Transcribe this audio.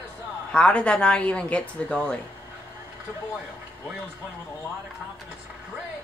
How did that not even get to the goalie? To Boyle. Boyle's playing with a lot of confidence. Great.